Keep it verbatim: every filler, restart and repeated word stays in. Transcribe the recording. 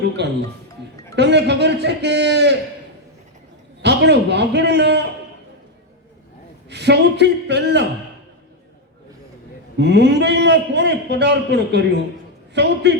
દુકાનમાં. તમને ખબર છે કે આપણે વાગડના સૌથી પહેલા મુંબઈમાં કોણે પદાર્પણ કર્યું? સૌથી.